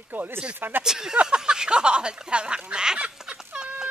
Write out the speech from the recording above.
Câlisse, c'est le fanal. Oh, tabarnak!